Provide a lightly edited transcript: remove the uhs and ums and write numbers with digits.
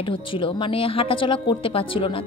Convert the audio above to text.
হচ্ছিল, মানে হাঁটাচলা করতে পারছিল না।